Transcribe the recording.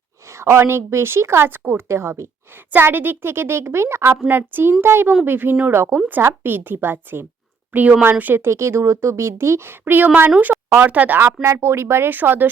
অনেক বেশি কাজ করতে হবে। চারিদিক থেকে দেখবেন আপনার চিন্তা এবং বিভিন্ন রকম চাপ বৃদ্ধি পাচ্ছে। প্রিয় মানুষের থেকে দূরত্ব বৃদ্ধি। প্রিয় মানুষ অর্থাৎ আপনার পরিবারের সদস্য।